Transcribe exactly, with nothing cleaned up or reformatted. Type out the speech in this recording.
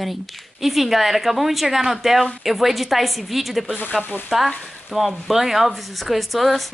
Enfim, galera, acabamos de chegar no hotel. Eu vou editar esse vídeo, depois vou capotar, tomar um banho, óbvio, essas coisas todas.